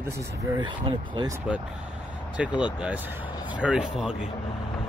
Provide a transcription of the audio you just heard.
This is a very haunted place, but take a look, guys. It's very foggy.